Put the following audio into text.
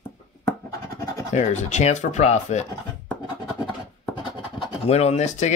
There's a chance for profit. Win on this ticket.